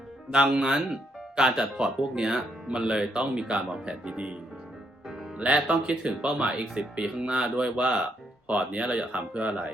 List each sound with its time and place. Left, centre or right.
0.3 s speech: centre
5.4 s speech: right